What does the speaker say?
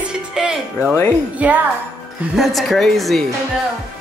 It did. Really? Yeah. That's crazy. I know.